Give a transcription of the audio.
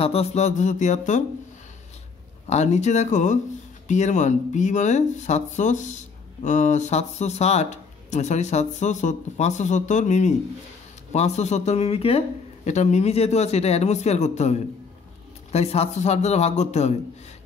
27 plus 273। আর নিচে দেখো P এর মান, পি মানে 760, সরি 570 মিমি, 570 মিমিকে, এটা মিমি যেহেতু আছে এটা অ্যাটমসফিয়ার করতে হবে, তাই 760 দ্বারা ভাগ করতে হবে।